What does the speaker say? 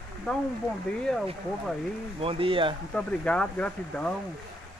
Dá um bom dia ao povo aí. Bom dia. Muito obrigado, gratidão.